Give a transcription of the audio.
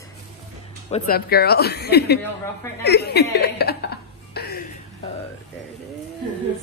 What's up, girl? Looking real rough right now, but hey. Oh, there it is.